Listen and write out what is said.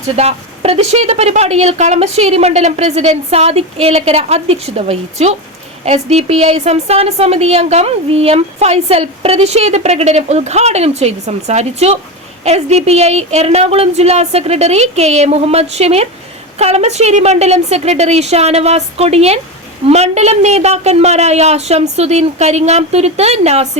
പ്രതിഷേധ പരിപാടിയിൽ കളമശ്ശേരി മണ്ഡലം പ്രസിഡന്റ് സാദിഖ് ഏലക്കര അധ്യക്ഷത വഹിച്ചു. SDPI സംസ്ഥാന സമിതി അംഗം VM Faisal പ്രതിഷേധ പ്രകടനം ഉദ്ഘാടനം ചെയ്ത് സംസാരിച്ചു. SDPI Ernakulam ജില്ലാ secretary KA Muhammad Shameer, Kalamassery മണ്ഡലം സെക്രട്ടറി ഷാനവാസ് കൊടിയൻ, മണ്ഡലം നേതാക്കന്മാരായ ഷംസുദ്ദീൻ കരിങ്ങാംതുരുത്ത്, നാസിർ.